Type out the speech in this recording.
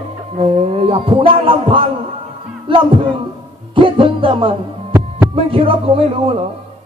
เอออย่าพูด นั่งลำพัง ลำพึงคิดถึงแต่มัน มึงคิดว่ากูไม่รู้เหรอ?